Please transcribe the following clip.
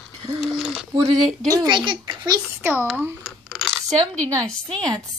What did it do? It's like a crystal. 79 cents.